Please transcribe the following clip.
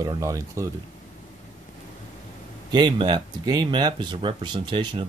But are not included. Game map. The game map is a representation of